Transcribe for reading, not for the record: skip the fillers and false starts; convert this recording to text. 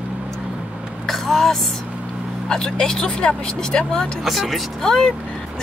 Krass. Also echt, so viel habe ich nicht erwartet. Hast du nicht? Nein.